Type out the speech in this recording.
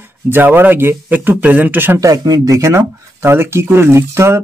যাওয়ার আগে একটু প্রেজেন্টেশনটা এক মিনিট দেখে নাও, তাহলে কি করে লিখতে হবে।